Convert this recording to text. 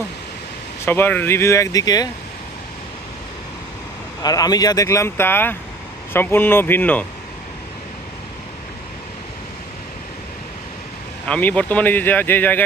সবার রিভিউ একদিকে, আর আমি যা দেখলাম তা সম্পূর্ণ ভিন্ন। আমি বর্তমানে যে জায়গায়